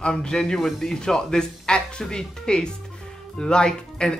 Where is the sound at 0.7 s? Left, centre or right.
Centre.